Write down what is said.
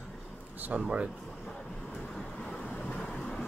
Sound bar etu.